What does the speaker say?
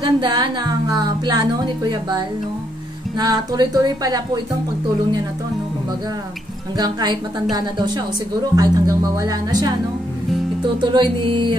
Ganda ng plano ni Kuya Val, no? Na tuloy-tuloy pala po itong pagtulong niya na to, no? Kumbaga, hanggang kahit matanda na daw siya, o siguro kahit hanggang mawala na siya, no? Itutuloy ni